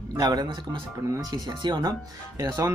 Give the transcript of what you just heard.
La verdad no sé cómo se pronuncia, si así o no, pero son